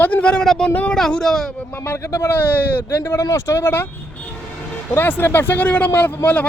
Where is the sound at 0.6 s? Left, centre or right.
Left.